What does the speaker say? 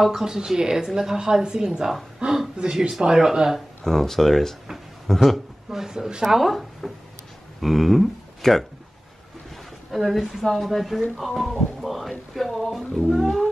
How cottagey it is, and look how high the ceilings are. There's a huge spider up there. Oh, so there is. Nice little shower. Go. And then this is our bedroom. Oh my god. Ooh.